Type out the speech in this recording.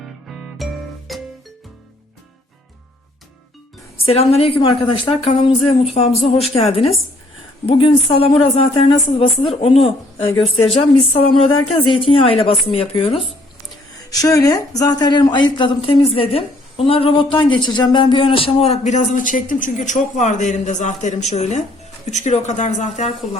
Selamünaleyküm arkadaşlar. Kanalımıza ve mutfağımıza hoş geldiniz. Bugün salamura zahter nasıl basılır onu göstereceğim. Biz salamura derken zeytinyağı ile basımı yapıyoruz. Şöyle zahterlerimi ayıkladım, temizledim. Bunları robottan geçireceğim. Ben bir ön aşama olarak birazını çektim çünkü çok vardı elimde zahterim şöyle. 3 kilo kadar zahter kullandım.